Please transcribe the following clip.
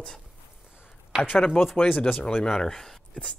I've tried it both ways, it doesn't really matter. It's